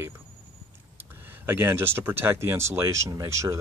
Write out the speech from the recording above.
Again, just to protect the insulation and make sure